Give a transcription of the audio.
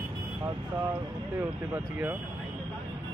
हादसा होते होते बच गया।